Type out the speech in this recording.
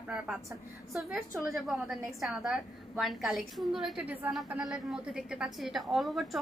আপনারা পাচ্ছেন। So viewers, চলে যাবো আমাদের next another one collection. সুন্দর একটা ডিজাইনার প্যানেলের মধ্যে দেখতে পাচ্ছি, যেটা অল ওভার।